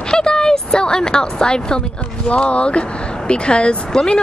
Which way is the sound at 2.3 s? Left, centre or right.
Left.